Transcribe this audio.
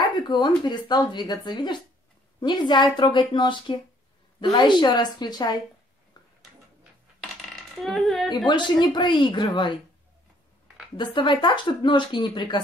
Крабику, и он перестал двигаться. Видишь? Нельзя трогать ножки. Давай еще раз включай. И больше не проигрывай. Доставай так, чтобы ножки не прикасались.